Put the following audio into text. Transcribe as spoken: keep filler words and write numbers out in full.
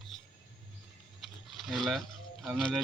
এগুলা আপনাদের।